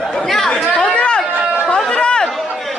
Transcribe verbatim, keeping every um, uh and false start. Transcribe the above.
Hold it up! Hold it up!